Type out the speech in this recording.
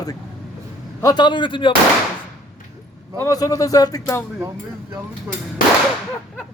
Hatalı üretim yaptık. Ama sonra da düzelttik namluyu. Namluyu yanlış koydum.